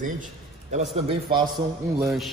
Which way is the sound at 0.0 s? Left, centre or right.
Right.